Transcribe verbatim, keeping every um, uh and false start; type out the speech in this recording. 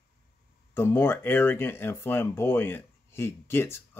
The more arrogant and flamboyant he gets.